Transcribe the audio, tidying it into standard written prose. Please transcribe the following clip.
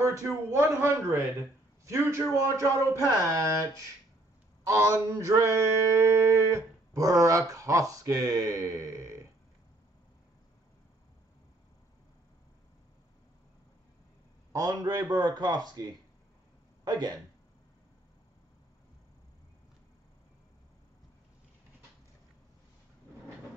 To 100, Future Watch Auto Patch, Andre Burakovsky. Andre Burakovsky, again.